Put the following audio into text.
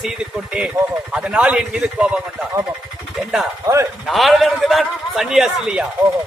செய்து கொண்டேன். அதனால் என் மீது கோபம் கொண்டார். ஏண்டா, நாரதனுக்கு தான் சன்னியாசி இல்லையா?